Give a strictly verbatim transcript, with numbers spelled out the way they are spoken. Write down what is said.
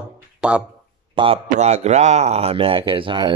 По, по программе.